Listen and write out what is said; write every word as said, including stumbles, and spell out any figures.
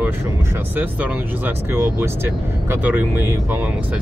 Хорошему шоссе в сторону Джизакской области, который мы, по-моему, кстати,